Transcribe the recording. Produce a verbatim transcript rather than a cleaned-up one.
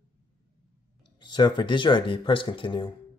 So for digital I D, press continue.